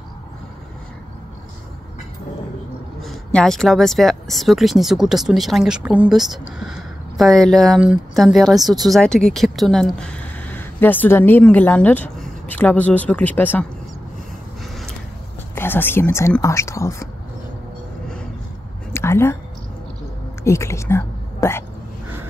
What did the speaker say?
Ja, ich glaube, es ist wirklich nicht so gut, dass du nicht reingesprungen bist, weil dann wäre es so zur Seite gekippt und dann wärst du daneben gelandet. Ich glaube, so ist wirklich besser. Wer saß hier mit seinem Arsch drauf? Alle? Eklig, ne? Bäh.